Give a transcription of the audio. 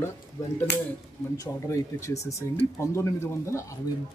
వెంటనే మంచి ఆర్డర్ అయితే చేసేసేయండి. 1960 రూపాయలు.